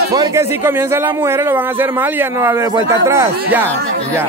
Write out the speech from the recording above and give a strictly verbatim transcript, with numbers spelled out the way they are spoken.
Porque si comienzan las mujeres lo van a hacer mal y ya no va a haber vuelta atrás. Ya, ya.